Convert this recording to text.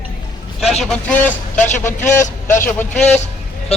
425, 425, 425.